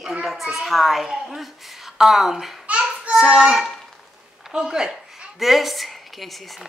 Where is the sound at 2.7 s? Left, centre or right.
Right.